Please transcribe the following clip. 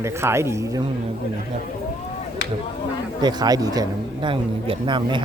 ได้ขายดีจังนี้ครับ ได้ขายดีแต่นั่งเวียดนามใน